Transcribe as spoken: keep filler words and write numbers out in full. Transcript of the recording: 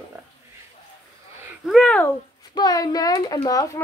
No! Spider-Man and Miles.